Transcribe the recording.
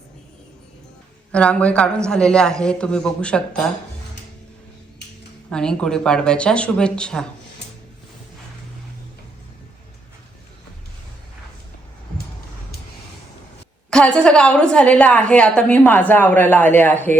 रांगोळी काढून झालेले आहे, तुम्ही बघू शकता. आणि गुढीपाडव्याच्या शुभेच्छा. खालचं सगळं आवरून झालेलं आहे. आता मी माझं आवरायला आले आहे.